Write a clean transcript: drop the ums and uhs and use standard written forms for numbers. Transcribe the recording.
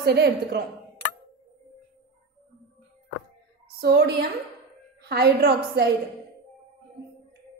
எடுத்துக்கிறோம். Sodium hydroxide.